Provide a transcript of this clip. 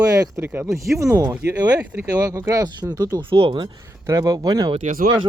Електрика, ну гівно, електрика, лакокрасочне, тут условно. Треба, поняв, от я зважу.